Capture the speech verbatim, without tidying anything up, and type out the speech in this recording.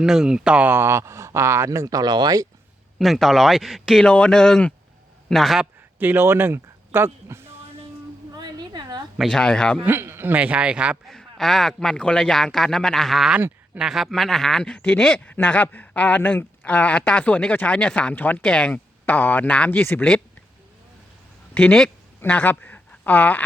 หนึ่งต่ออ่าหนึ่งต่อร้อย หนึ่งต่อร้อยกิโลหนึ่ง นะครับ กิโลหนึ่งก็ โลหนึ่งร้อยลิตรอะเหรอ ไม่ใช่ครับ ไม่ใช่ครับอ่ามันคนละอย่างกันนะมันอาหารนะครับ มันอาหารทีนี้นะครับอ่าหนึ่งอ่าอัตราส่วนที่เขาใช้เนี่ยสามช้อนแกงต่อน้ำยี่สิบลิตร ทีนี้นะครับอ่า